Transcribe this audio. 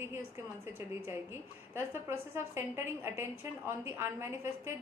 ही उसके मन से चली जाएगी। Thus the process of centering attention on the unmanifested